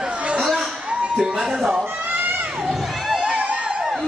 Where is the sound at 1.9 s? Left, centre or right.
Right.